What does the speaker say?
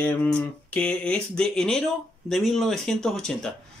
Que es de enero de 1980.